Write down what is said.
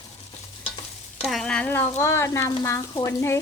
จากนั้นเราก็นำมาคนให้